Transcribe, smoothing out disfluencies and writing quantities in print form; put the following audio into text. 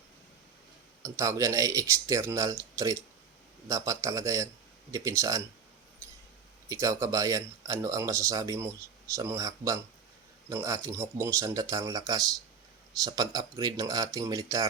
Ang tawag dyan ay external threat. Dapat talaga yan depensaan. Ikaw, kabayan, ano ang masasabi mo sa mga hakbang ng ating hukbong sandatahang lakas sa pag-upgrade ng ating military?